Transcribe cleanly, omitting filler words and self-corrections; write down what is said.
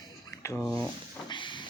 তো।